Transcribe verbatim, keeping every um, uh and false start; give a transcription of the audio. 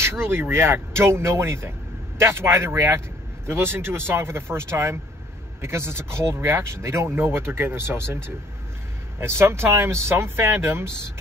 Truly react don't know anything. That's why they're reacting. They're listening to a song for the first time because it's a cold reaction. They don't know what they're getting themselves into. And sometimes some fandoms